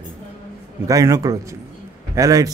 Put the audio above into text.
Gynaecology, allied.